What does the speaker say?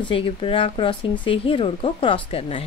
Zebra crossing से ही road को cross करना है।